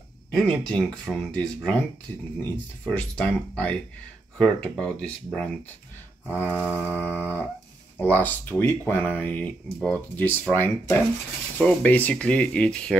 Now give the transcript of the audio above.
anything from this brand. It's the first time I heard about this brand last week when I bought this frying pan. So basically it